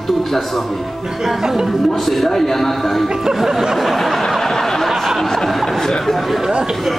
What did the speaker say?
Toute la soirée. Au moins celle-là, elle est à ma taille.